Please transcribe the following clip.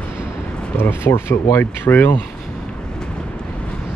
About a 4-foot wide trail.